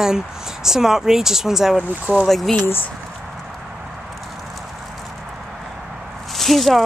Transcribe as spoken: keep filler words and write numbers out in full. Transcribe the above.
And some outrageous ones that would be cool, like these. These are.